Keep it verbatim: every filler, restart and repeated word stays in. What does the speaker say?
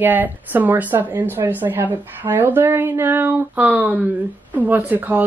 Get some more stuff in, so I just like have it piled there right now. Um, what's it called?